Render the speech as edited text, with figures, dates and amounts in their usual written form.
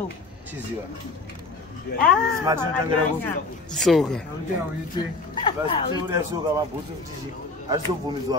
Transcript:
Chiziva. Smart inotangira ku Tsoka. Basi soka mabhutsu tichi hazvitobvumidzwa.